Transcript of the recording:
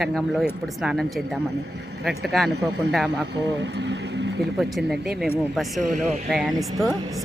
సంగంలో ఎప్పుడు స్నానం చేద్దామని కరెక్ట్గా అనుకోకుండా మాకు పిలుపు వచ్చిందండి. మేము బస్సులో ప్రయాణిస్తూ.